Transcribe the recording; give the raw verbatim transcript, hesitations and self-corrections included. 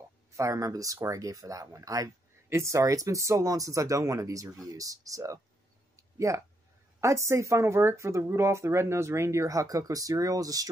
If I remember the score I gave for that one. I've, it's sorry, it's been so long since I've done one of these reviews, so, yeah. I'd say final verdict for the Rudolph the Red-Nosed Reindeer Hot Cocoa cereal is a strong.